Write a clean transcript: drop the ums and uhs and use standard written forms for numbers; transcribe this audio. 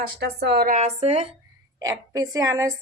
মাছটা চওড়া আছে, এক পিসি আনের।